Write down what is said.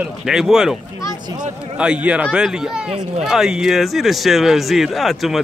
العيب والو. اي راه بان ليا. اي زيد الشباب زيد. أنتم.